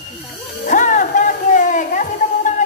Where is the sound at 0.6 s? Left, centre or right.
Left.